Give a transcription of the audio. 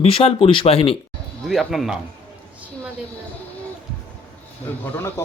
বিশাল police বাহিনী। দিদি, আপনার নাম? সীমা দেবনাথ। ঘটনা।